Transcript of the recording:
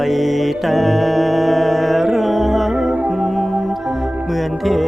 แต่ รัก เหมือนเท